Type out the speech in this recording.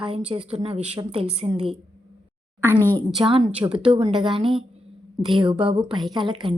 సహాయం చేస్తున్న విషయం తెలిసింది అని జాన్ చెబుతూ ఉండగానే దేవబాబు పైకి అలా.